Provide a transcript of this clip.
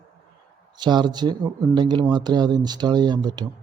Charge ഉണ്ടെങ്കിൽ മാത്രമേ അത് ഇൻസ്റ്റാൾ ചെയ്യാൻ പറ്റൂ.